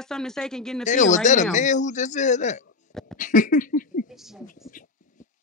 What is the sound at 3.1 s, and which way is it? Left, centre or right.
Speech, left.